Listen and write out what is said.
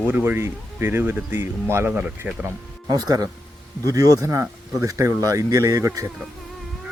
ഒരു വഴി പെരുവിരുത്തി മലനട ക്ഷേത്രം. നമസ്കാരം. ദുര്യോധന പ്രതിഷ്ഠയുള്ള ഇന്ത്യയിലെ ഏക ക്ഷേത്രം.